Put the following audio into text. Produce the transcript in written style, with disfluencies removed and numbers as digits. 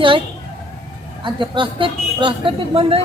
आहेत आणि ते प्रस्थापित मंडळी.